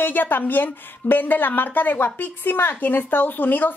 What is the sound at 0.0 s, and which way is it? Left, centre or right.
A woman's voice, left.